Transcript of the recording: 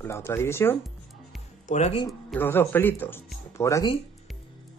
La otra división por aquí, los dos pelitos por aquí.